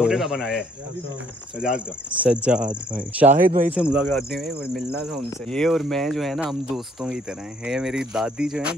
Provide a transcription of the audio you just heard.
का बनाया है सजाद का। सज्जाद भाई, शाहिद भाई से मुलाकात नहीं हुई और मिलना था उनसे। ये और मैं जो है ना, हम दोस्तों की तरह हैं। मेरी दादी जो है।